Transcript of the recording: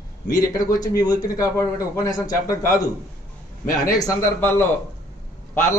మీరు ఇక్కడికి వచ్చి మీ ఉనికిని కాపాడుకుంటే ఉపన్యాసం చెప్పడం కాదు. మేము అనేక సందర్భాల్లో.